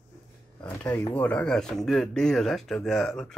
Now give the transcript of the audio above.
I'll tell you what, I got some good deals. I still got, looks